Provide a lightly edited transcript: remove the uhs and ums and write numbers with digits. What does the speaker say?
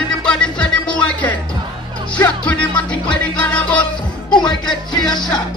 The body said the boy get shot to the matic where they gonna bust. Boy get fear shot.